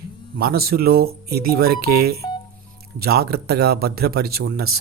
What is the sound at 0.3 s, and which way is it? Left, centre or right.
Speech, right.